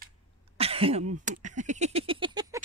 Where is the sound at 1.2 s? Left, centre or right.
Right.